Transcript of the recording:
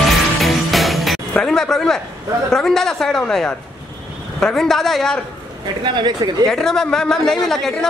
प्रवीण भाई, प्रवीण भाई, प्रवीण दादा साइड आओ ना यार। प्रवीण दादा यार। कैटरीना मैम एक second. Katrina ma'am, ma'am, ma'am नहीं मिला कैटरीना।